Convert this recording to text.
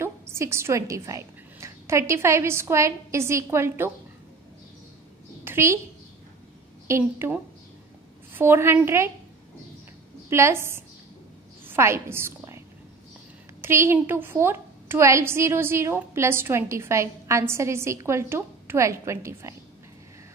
To 625. 35 square is equal to 3 into 400 plus 5 square. 3 into 4, 1200 plus 25. Answer is equal to 1225.